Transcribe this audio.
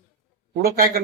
पुढं काय करणार?